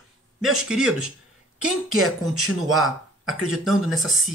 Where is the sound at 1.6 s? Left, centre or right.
Right.